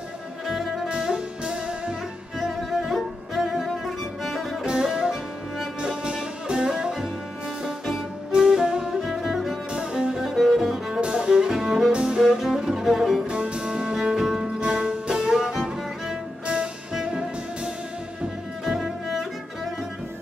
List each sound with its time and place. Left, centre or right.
0.5 s music: centre
0.8 s music: centre
4.6 s music: centre
8.3 s music: centre
9.0 s music: centre
9.7 s music: centre
10.2 s cello: centre
11.0 s music: centre
12.2 s music: centre
13.3 s music: centre
18.7 s cello: centre